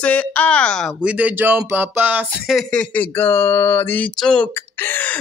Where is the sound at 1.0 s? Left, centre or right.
Right.